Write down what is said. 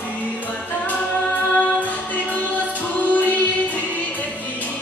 Ты вода, ты голос бури, ты.